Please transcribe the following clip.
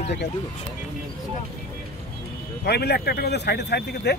সবাই মিলে একটা একটা করে সাইডে সাইড দিকে দে।